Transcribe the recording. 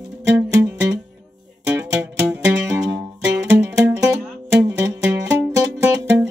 (no speech)